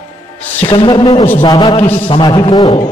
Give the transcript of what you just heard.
सिकंदर ने उस बाबा की समाधि को